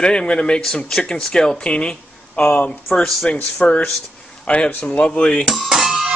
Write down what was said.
Today I'm going to make some chicken scaloppine. First things first, I have some lovely